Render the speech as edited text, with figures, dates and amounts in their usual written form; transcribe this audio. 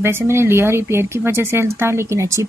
वैसे मैंने लिया रिपेयर की वजह से था, लेकिन अच्छी।